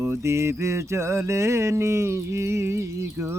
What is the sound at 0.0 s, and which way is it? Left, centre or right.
Mantra, right.